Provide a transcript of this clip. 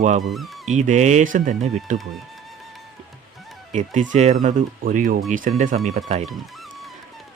യുവാവ് ഈ ദേശം തന്നെ വിട്ടുപോയി. എത്തിച്ചേർന്നത് ഒരു യോഗീശ്വരന്റെ സമീപത്തായിരുന്നു.